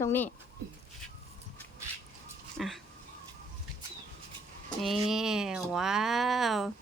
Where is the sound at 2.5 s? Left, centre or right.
Centre.